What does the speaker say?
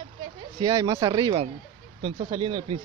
Sí hay, más arriba, donde está saliendo el principio.